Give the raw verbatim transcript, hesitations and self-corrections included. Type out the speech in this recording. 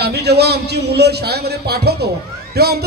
आम्ही जेव्हा आमची मुलं शाळेमध्ये पाठवतो तेव्हा आमचं.